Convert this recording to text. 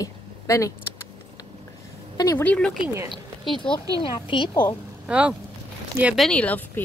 Benny. Benny, what are you looking at? He's looking at people. Oh. Yeah, Benny loves people.